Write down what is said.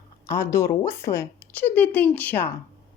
А доросле чи дитинча?